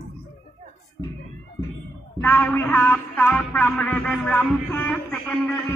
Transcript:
Now we have Scout from Reverend Ramsey Secondary.